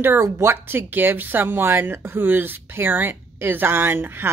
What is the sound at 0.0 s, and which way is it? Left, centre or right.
Speech, right.